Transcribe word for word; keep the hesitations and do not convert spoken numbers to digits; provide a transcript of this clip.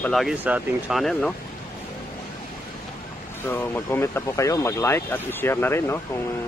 Palagi sa ating channel, no? So mag-comment na po kayo, mag-like at i-share na rin, no, kung